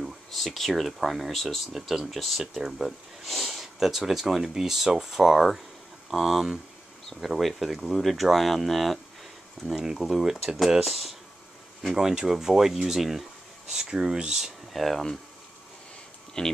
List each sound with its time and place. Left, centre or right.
0.0 s speech: centre
14.7 s speech: centre
16.4 s speech: centre